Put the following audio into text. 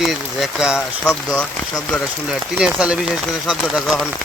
যে একটা শব্দটা শুনে টিনের চালে বিশেষ করে শব্দটা যখন।